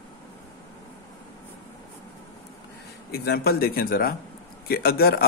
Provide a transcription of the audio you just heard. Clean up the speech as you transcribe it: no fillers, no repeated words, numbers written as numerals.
Example देखें ज़रा कि अगर।